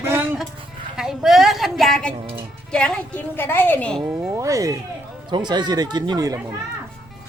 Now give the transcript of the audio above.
ให้เบอร์คันอยาก อ๋อ แจงให้กินก็ได้นี่ โอ้ย สงสัยสิได้กินอยู่นี่ละมื้อนี้